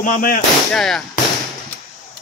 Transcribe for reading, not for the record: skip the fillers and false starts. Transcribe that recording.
Mamaya. Yeah.